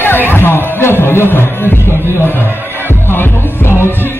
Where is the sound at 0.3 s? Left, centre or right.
Left.